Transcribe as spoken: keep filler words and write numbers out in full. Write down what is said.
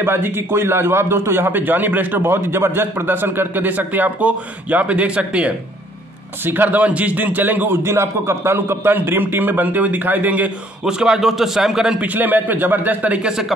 बल्लेबाजी की कोई लाजवाब दोस्तों यहाँ पे जॉनी बेयरस्टो बहुत ही जबरदस्त प्रदर्शन करके दे सकते हैं आपको, यहाँ पे देख सकते हैं। शिखर धवन जिस दिन चलेंगे उस दिन आपको कप्तान कप्तान ड्रीम टीम में बनते हुए दिखाई देंगे। उसके बाद दोस्तों सैम करन पिछले मैच में जबरदस्त तरीके से।